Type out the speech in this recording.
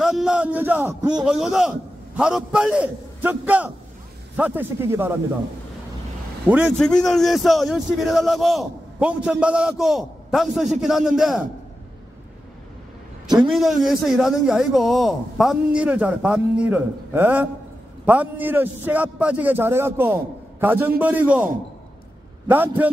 바람난 여자 구의원은 하루빨리 즉각 사퇴시키기 바랍니다. 우리 주민을 위해서 열심히 일해달라고 공천 받아갖고 당선시켜놨는데 주민을 위해서 일하는 게 아니고 밤일을 잘해. 밤일을. 에? 밤일을 씨가 빠지게 잘해갖고 가정 버리고 남편.